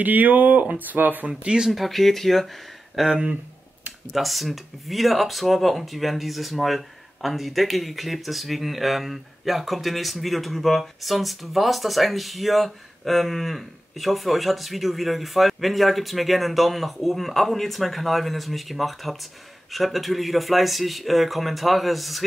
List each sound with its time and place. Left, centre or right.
0.0 s speech: right
1.3 s speech: centre
1.7 s speech: centre